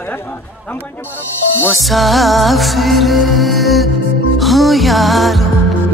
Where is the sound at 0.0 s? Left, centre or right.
Left.